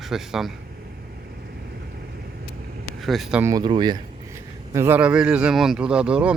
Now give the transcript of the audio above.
Щось там мудрує. Ми зараз виліземо вон туди до.